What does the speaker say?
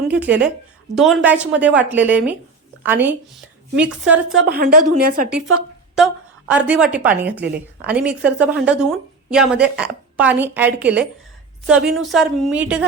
घेतलेले, दोन बॅचमध्ये वाटलेले मी. आणि मिक्सरचं भांडं धुण्यासाठी फक्त अर्धी वाटी पाणी घेतलेले आणि मिक्सरचं भांडं धुवून यामध्ये पाणी ॲड केले. चवीनुसार मीठ.